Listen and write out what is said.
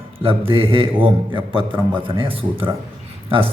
ಲಬ್ಧೇಹೇ ಓಂ 79ನೇ ಸೂತ್ರ.